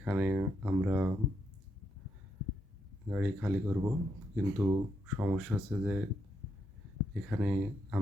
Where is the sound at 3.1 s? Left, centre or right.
Centre.